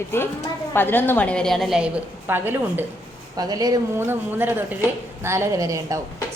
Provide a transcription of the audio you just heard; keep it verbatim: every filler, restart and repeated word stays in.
പതിനൊന്ന് മണി വരെയാണ് ലൈവ്. പകലും ഉണ്ട്. പകലൊരു മൂന്ന് മൂന്നര തൊട്ടിട്ട് നാലര വരെ ഉണ്ടാവും.